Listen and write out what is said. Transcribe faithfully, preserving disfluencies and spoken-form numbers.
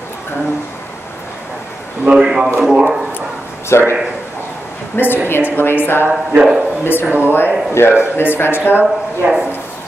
Um, Motion on the floor? Second. Mister Cantalamessa. Yes. Mister Malloy. Yes. Miz Frenchko. Yes.